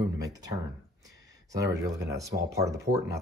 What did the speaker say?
Room to make the turn. So in other words, you're looking at a small part of the port, not